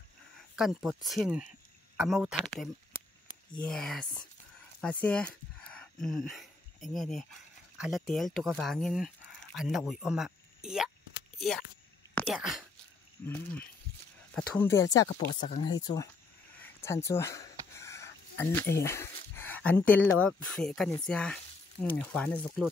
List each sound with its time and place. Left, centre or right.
0.6 s speech: centre
16.5 s speech: centre